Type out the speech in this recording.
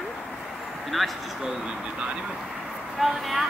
It'd be nice to just roll them and did that anyway. Roll them out.